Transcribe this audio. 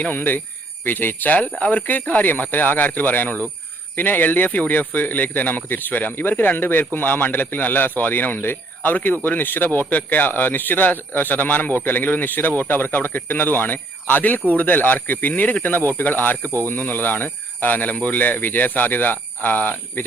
ഉണ്ട്. വിജയിച്ചാൽ അവർക്ക് കാര്യം, അത്രേ ആ കാര്യത്തിൽ പറയാനുള്ളൂ. പിന്നെ LDF UDFലേക്ക് തന്നെ നമുക്ക് തിരിച്ചു വരാം. ഇവർക്ക് രണ്ടുപേർക്കും ആ മണ്ഡലത്തിൽ നല്ല സ്വാധീനമുണ്ട്. അവർക്ക് ഒരു നിശ്ചിത വോട്ടൊക്കെ, നിശ്ചിത ശതമാനം വോട്ട് അല്ലെങ്കിൽ ഒരു നിശ്ചിത വോട്ട് അവർക്ക് അവിടെ കിട്ടുന്നതുമാണ്. അതിൽ കൂടുതൽ ആർക്ക് പിന്നീട് കിട്ടുന്ന വോട്ടുകൾ ആർക്ക് പോകുന്നു എന്നുള്ളതാണ് നിലമ്പൂരിലെ വിജയസാധ്യത.